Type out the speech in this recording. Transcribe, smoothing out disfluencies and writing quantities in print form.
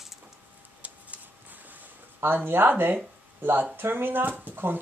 Añade la termina con.